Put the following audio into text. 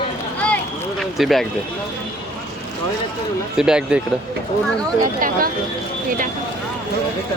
ती बॅग दे, ती बॅग दे इकडं. टाका, हे टाका.